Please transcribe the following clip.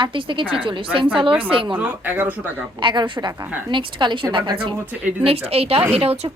38 থেকে 46, same salwar, same ওড়না। 1100 টাকা আপু। 1100 টাকা। হ্যাঁ। নেক্সট কালেকশন দেখাচ্ছি। এবার দেখাবো হচ্ছে এই ডিজাইনটা। নেক্সট এইটা, এটা হচ্ছে।